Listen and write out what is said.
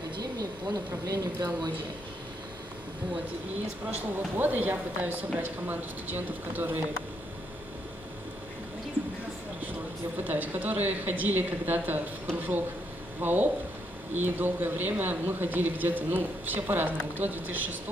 Академии по направлению биологии. Вот. И с прошлого года я пытаюсь собрать команду студентов, которые ходили когда-то в кружок ВАОП, и долгое время мы ходили где-то, ну, все по-разному, кто с 2006,